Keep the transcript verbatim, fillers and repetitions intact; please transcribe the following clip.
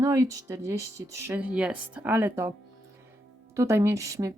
No i czterdzieści trzy jest, ale to tutaj mieliśmy.